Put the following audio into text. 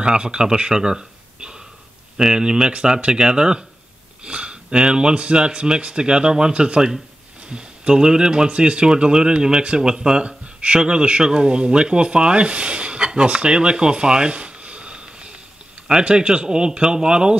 Half a cup of sugar. And you mix that together. And once that's mixed together, once it's like diluted, once these two are diluted, you mix it with the sugar. The sugar will liquefy. It'll stay liquefied. I take just old pill bottles.